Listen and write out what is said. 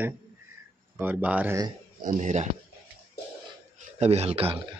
और बाहर है अंधेरा अभी हल्का हल्का।